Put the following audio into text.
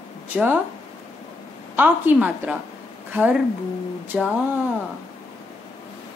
ज, आ की मात्रा, खरबूजा।